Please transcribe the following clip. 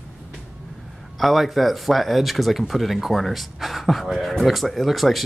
I like that flat edge because I can put it in corners. Oh, yeah, right. It looks like